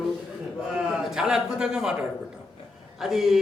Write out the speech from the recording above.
చాలా అద్భుతంగా మాట్లాడుకుంటాం. అది.